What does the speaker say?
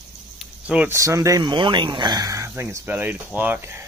So it's Sunday morning. I think it's about 8 o'clock.